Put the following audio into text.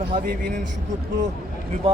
Habibinin şu kutlu mübarek.